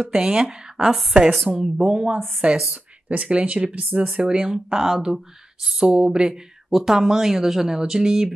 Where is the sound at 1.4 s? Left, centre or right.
Centre.